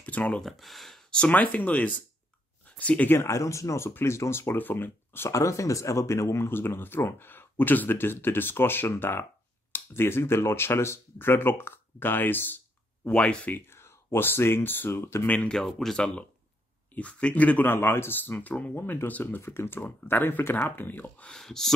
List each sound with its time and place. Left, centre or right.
0.0 s a sound: left
0.4 s speech: centre
1.1 s speech: left
3.1 s speech: left
5.3 s speech: left
13.1 s speech: centre
13.7 s speech: left
15.2 s speech: left
15.5 s speech: centre
16.9 s speech: left
17.6 s speech: left
18.8 s speech: left
21.3 s speech: centre